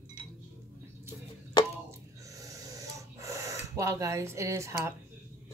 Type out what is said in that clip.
Wow, guys, it is hot.